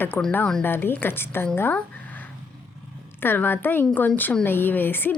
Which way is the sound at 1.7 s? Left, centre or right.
Left.